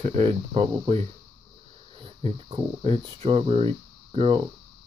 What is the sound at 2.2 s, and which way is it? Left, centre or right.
Speech, right.